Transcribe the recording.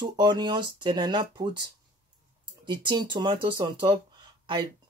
Two onions, then I now put the tin tomatoes on top. I